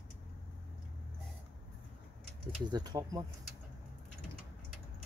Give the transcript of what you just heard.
This is the top one.